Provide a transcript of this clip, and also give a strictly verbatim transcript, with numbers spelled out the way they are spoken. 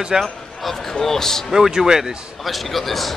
Out? Of course. Where would you wear this? I've actually got this.